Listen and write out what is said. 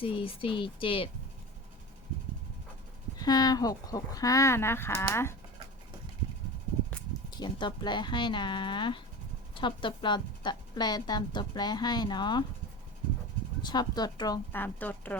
447 5665 นะคะ เขียนตัวแปรให้นะ ชอบตัวแปรตามตัวแปรให้เนาะ ชอบตัวตรงตามตัวตรง